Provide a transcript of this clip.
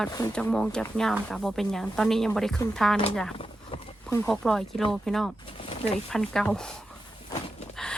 ดพุ่นจักโมงจักยามกะบ่เป็นหยังตอนนี้ยังบ่ได้ครึ่งทางเลยจ้ะ เพิ่ง600กิโลพี่น้องเหลืออีก1,900